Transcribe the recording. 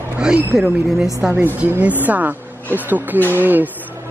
Ay, pero miren esta belleza. ¿Esto qué es?